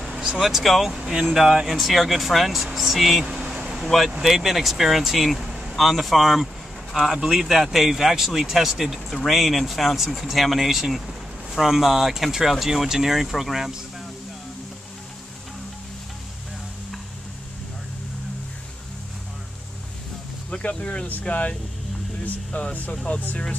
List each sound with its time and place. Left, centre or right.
0.0 s vehicle: centre
0.4 s speech: centre
3.5 s vehicle: centre
4.2 s speech: centre
5.5 s vehicle: centre
5.8 s speech: centre
20.4 s speech: centre